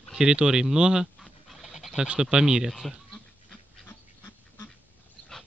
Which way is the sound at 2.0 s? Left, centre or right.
Centre.